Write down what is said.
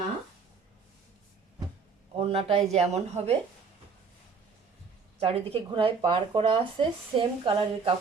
ওড়নাটাই যেমন হবে, চারিদিকে ঘোড়ায় পার করা আছে, সেম কালারের।